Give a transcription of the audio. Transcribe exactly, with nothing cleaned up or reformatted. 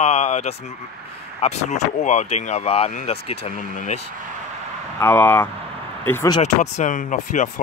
Das absolute Oberding erwarten. Das geht ja nun nicht. Aber ich wünsche euch trotzdem noch viel Erfolg.